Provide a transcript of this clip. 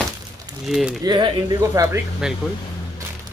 ये है Indigo fabric. बिल्कुल।